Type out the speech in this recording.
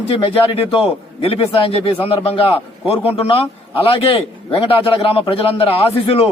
మంచి మెజారిటీతో గెలిపిస్తాయని చెప్పి సందర్భంగా కోరుకుంటున్నాం. అలాగే వెంకటాచల గ్రామ ప్రజలందరి ఆశీస్సులు.